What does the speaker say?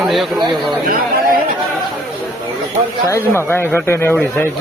1 રૂપિયા ભાવ. સાઈઝમાં કાંઈ ઘટે ને એવડી સાઈઝ.